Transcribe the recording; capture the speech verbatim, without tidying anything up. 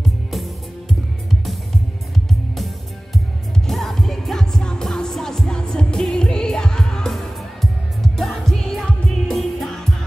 Ketika siapa saja sendirian, berdiam diri tak.